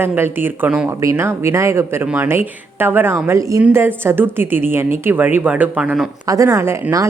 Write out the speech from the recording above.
தீர்க்கணும் அப்படின்னா விநாயகர் பெருமானை தவறாமல் இந்த சதுர்த்தி திதி அன்னைக்கு வழிபாடு பண்ணணும். அதனால் நான்.